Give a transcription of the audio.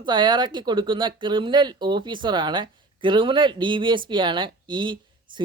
തയ്യാറാക്കി കൊടുക്കുന്ന ക്രിമിനൽ ഓഫീസറാണ്, ക്രിമിനൽ DYSP ആണ് ഈ.